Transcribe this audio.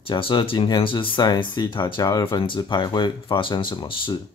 假设今天是 sin theta 加2分之派，会发生什么事？